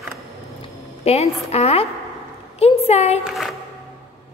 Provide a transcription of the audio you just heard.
Pens are inside.